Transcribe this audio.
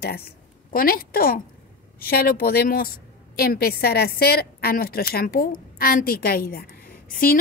Con esto ya lo podemos empezar a hacer a nuestro shampoo anticaída. Si